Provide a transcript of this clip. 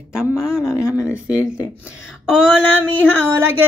Está mala, déjame decirte. Hola, mija, hola, ¿qué